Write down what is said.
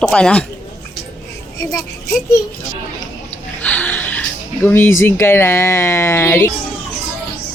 Ito ka na. Gumising ka na.